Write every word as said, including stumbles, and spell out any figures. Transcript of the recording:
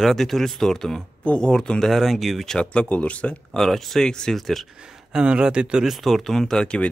Radyatör üst hortumu. Bu hortumda herhangi bir çatlak olursa araç su eksiltir. Hemen radyatör üst hortumunu takip edelim.